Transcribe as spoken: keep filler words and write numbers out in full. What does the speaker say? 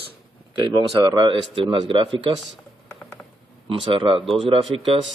Okay, vamos a agarrar este, unas gráficas. Vamos a agarrar dos gráficas.